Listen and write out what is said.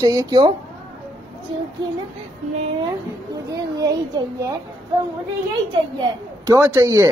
चाहिए क्यों? क्योंकि ना मुझे यही चाहिए, पर मुझे यही चाहिए। क्यों चाहिए?